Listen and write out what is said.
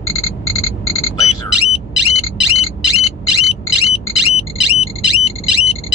Laser.